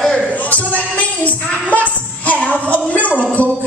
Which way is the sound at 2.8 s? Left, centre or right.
Left.